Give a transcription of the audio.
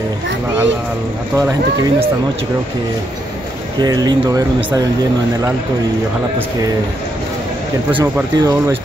A toda la gente que vino esta noche. Creo que es lindo ver un estadio lleno en el Alto y ojalá pues que el próximo partido Always.